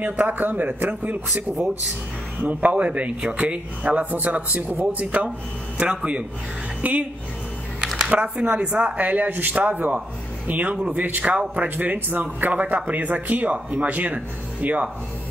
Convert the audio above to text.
A câmera, tranquilo, com 5 volts num power bank, ok? Ela funciona com 5 volts, então tranquilo. E para finalizar, ela é ajustável, ó, em ângulo vertical para diferentes ângulos, porque ela vai estar presa aqui, ó, imagina, e ó,